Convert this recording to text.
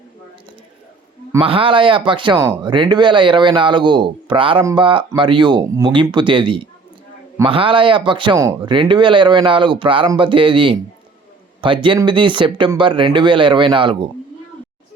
మహాలయ పక్షం 2024 ప్రారంభ మరియు ముగింపు తేదీ. మహాలయ పక్షం 2024 ప్రారంభ తేదీ 18 సెప్టెంబర్ 2024.